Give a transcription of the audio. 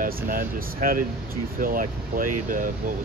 Guys tonight, just how did you feel like you played? What was